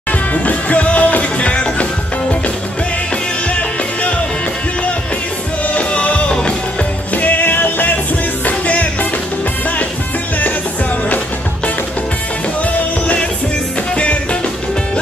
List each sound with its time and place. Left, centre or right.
0.1 s music: left
5.8 s music: left
7.2 s music: left
8.5 s music: left
13.0 s music: left